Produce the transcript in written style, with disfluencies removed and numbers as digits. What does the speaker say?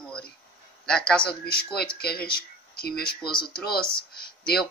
Amores. Da Casa do Biscoito que meu esposo trouxe, deu.